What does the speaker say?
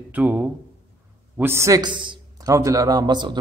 2 وال6. هودي الأرقام بس.